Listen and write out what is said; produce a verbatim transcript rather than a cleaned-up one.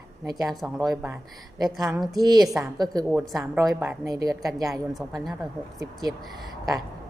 นะจ๊ะสองร้อย บาท และครั้งที่ สาม ก็คือโอน สามร้อย บาทในเดือนกันยายน สองพันห้าร้อยหกสิบเจ็ด ค่ะ